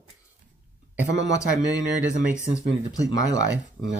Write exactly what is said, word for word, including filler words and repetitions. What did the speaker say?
If I'm a multimillionaire, it doesn't make sense for me to deplete my life. You know?